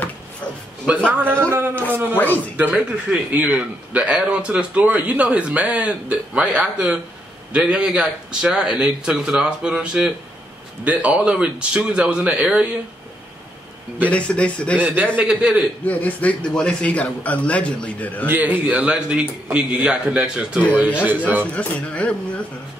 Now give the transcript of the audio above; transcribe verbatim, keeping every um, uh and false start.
But no, no, no, no, no, no, no, no. Crazy. The making shit even the add on to the story. You know his man right after Jay Young got shot and they took him to the hospital and shit. Did all of the shootings that was in the area. Yeah, they said they said they said that, that nigga did it. Yeah, they they well they said he got a, allegedly did it. Yeah, he allegedly he, he got connections to it and shit. yeah, yeah, I see, So I see, I seen that. I seen that.